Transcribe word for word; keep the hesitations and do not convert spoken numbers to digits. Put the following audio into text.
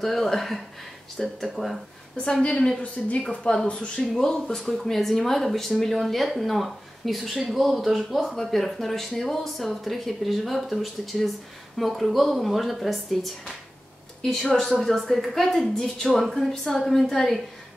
Стоило что-то такое. На самом деле мне просто дико впадло сушить голову, поскольку меня занимает обычно миллион лет, но не сушить голову тоже плохо. Во-первых, нарощенные волосы, а во-вторых, я переживаю, потому что через мокрую голову можно простыть. Еще что хотела сказать, какая-то девчонка написала комментарий.